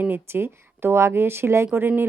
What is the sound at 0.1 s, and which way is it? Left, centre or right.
Speech, right.